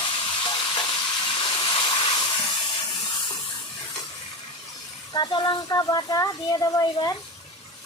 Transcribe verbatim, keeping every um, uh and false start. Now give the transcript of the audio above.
কাঁচা লঙ্কা বাটা দিয়ে দেবো এবার।